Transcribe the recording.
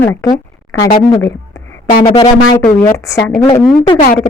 ങ്ങളൊക്കെ കടന്നു വരും. ധനപരമായിട്ട് ഉയർച്ച, നിങ്ങൾ എന്ത് കാര്യത്തിൽ.